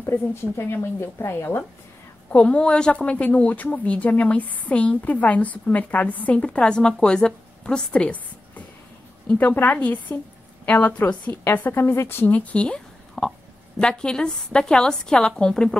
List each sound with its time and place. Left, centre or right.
0.0 s speech: left
2.3 s a woman's voice: left
11.5 s speech: left
12.4 s a woman's voice: centre